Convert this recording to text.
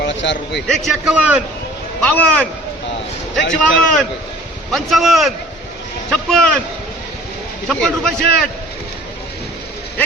4 रुपये. 151, 52, 152, 55, 56, 56 रुपये शेट.